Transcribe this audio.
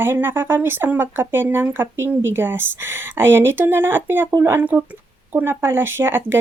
Dahil nakakamiss ang magkape ng kaping bigas. Ayan, ito na lang at pinakuluan ko na pala siya at